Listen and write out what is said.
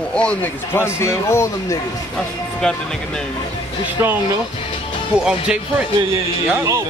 All them niggas. Bun B, all them niggas. I forgot the nigga name. We strong though. Who, J Prince? Yeah. Oh,